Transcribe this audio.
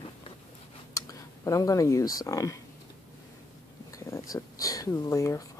But I'm going to use some. Okay, that's a 2-layer.